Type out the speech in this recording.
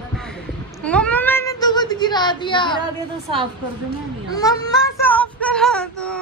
मम्मा मैंने दूध गिरा दिया। गिरा दिया तो साफ कर दूं मैं। मम्मा साफ करा दो।